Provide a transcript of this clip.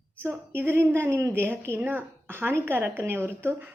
So ಇದರಿಂದ ನಿಮ್ಮ ದೇಹಕ್ಕೆ ಇನ್ನೂ ಹಾನಿಕಾರಕನೇ ಹೊರತು.